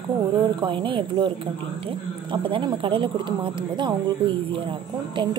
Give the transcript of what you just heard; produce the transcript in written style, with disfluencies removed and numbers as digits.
ஒரு ஒரு காயினும் எவ்வளோ இருக்குது அப்படின்ட்டு. அப்போ தான் நம்ம கடையில் கொடுத்து மாற்றும் போது அவங்களுக்கும் ஈஸியாக இருக்கும். 10.